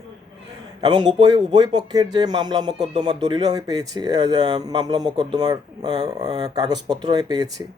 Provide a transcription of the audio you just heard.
এবং উভয় পক্ষের যে মামলা মোকদ্দমার দলিলও আমি পেয়েছি, মামলা মোকদ্দমার কাগজপত্র আমি পেয়েছি।